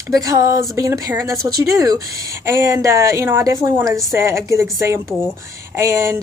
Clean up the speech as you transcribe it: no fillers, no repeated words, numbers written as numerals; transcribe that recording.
Because being a parent, that's what you do. And, you know, I definitely wanted to set a good example. And